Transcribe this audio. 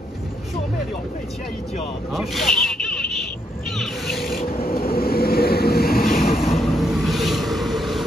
少卖2块钱一斤。啊。